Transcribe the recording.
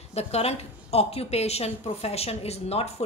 The current occupation, profession is not